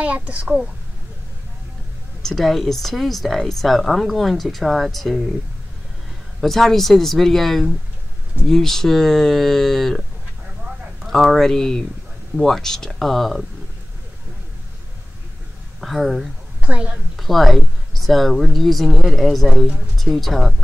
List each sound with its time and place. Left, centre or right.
0.0 s a child's voice: centre
2.2 s speech: centre
6.4 s speech: centre
11.1 s speech: centre
15.8 s speech: centre
16.6 s a woman's voice: centre
17.2 s speech: centre